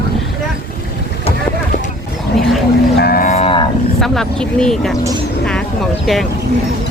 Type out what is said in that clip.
นี่ค่ะ สำหรับคลิปนี้ก็หาหมองแจ้ง